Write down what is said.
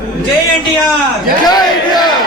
Jai NTR.